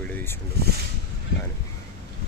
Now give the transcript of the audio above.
Video తీసిండు అని.